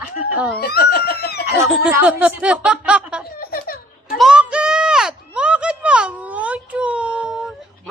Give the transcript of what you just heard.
Oh. Alam mo na ang isip ko. Bakit? Bakit, Mama? Chun?